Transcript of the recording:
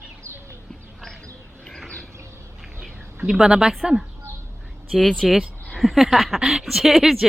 Bir bana baksana. Cehir cehir. Cehir cehir.